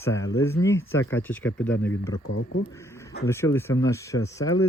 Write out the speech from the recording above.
Селезні. Ця качечка піде на відбраковку. Лишилися в нас ще селезні.